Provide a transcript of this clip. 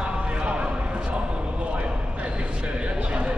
攞個位，即係跳出嚟一傳。